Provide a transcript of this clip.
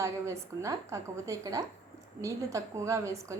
లాగే వేసుకున్నా, కాకపోతే ఇక్కడ నీళ్ళు తక్కువగా వేసుకొని.